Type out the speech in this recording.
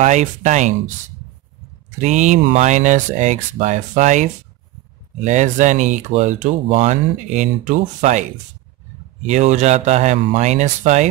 5 times 3 minus x by 5 less than equal to 1 into 5, ये हो जाता है -5।